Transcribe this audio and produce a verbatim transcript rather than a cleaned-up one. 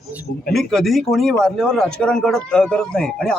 मी कधीही कोणी वारल्यावर राजकारण करत करत नाही आणि.